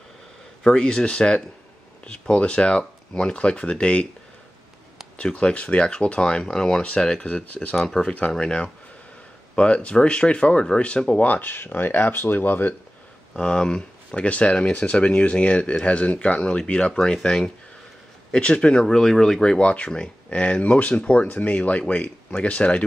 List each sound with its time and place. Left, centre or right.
0.7 s speech: centre
5.1 s speech: centre
11.2 s speech: left
13.4 s speech: centre
19.6 s speech: left